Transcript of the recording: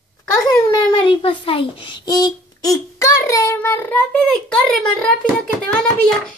Coge una mariposa ahí y corre más rápido y corre más rápido que te van a pillar.